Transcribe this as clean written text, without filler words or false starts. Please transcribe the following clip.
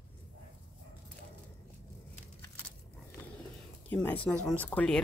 O que mais nós vamos colher?